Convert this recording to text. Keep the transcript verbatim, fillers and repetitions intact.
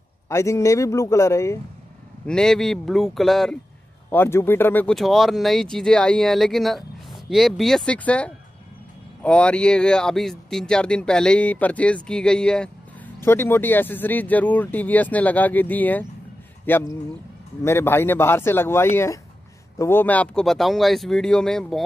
I think navy blue colour है ये, navy blue colour. और जुपिटर में कुछ और नई चीज़ें आई हैं, लेकिन ये B S six है और ये अभी तीन चार दिन पहले ही परचेज़ की गई है। छोटी मोटी एसेसरीज ज़रूर T V S ने लगा के दी हैं या मेरे भाई ने बाहर से लगवाई हैं, तो वो मैं आपको बताऊंगा इस वीडियो में। बहुत।